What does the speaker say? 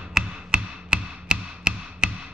(no speech)